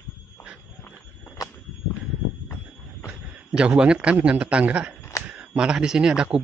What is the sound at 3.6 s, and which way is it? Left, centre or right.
Speech, centre.